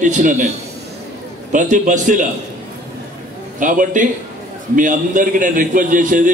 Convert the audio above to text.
ఇచ్చిన నేను ప్రతి బస్తీలో. కాబట్టి మీ అందరికీ నేను రిక్వెస్ట్ చేసేది.